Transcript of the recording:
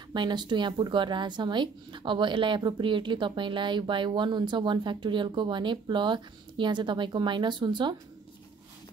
Minus two यहाँ put गरिरहेछौँ है। अब यसलाई एप्रोप्रिएटली तपाईँलाई बाई वान हुन्छ, वान फ्याक्टोरियलको भने, प्लस यहाँ चाहिँ तपाईँको माइनस हुन्छ।